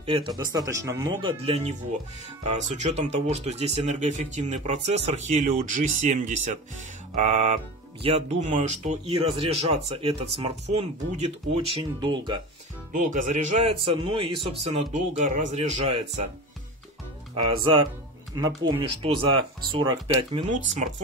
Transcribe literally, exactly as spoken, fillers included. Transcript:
Это достаточно много для него, с учетом того, что здесь энергоэффективный процессор Helio джи семьдесят. Я думаю, что и разряжаться этот смартфон будет очень долго. Долго заряжается, но и, собственно, долго разряжается. За, напомню, что за сорок пять минут смартфон